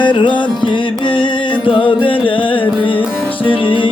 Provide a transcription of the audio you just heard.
Ferhat gibi dadeleri şirin.